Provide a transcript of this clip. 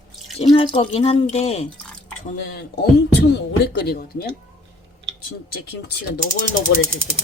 찜할 거긴 한데 저는 엄청 오래 끓이거든요. 진짜 김치가 너벌너벌해질 때까지.